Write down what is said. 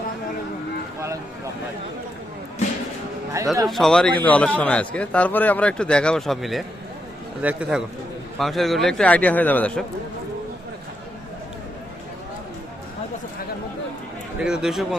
দাদা সবারই কিন্তু অলস সময় আজকে, তারপরে আমরা একটু দেখাবো সব মিলিয়ে, দেখতে থাকো। মাংসের গরু একটু আইডিয়া হয়ে যাবে দর্শক। এটা কিন্তু 200।